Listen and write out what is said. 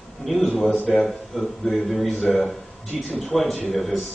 News was that there is a D220 that is